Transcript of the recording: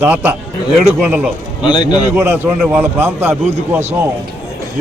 దాత ఏడుకొండలో ఈ భూమి కూడా చూడండి, వాళ్ళ ప్రాంత అభివృద్ధి కోసం.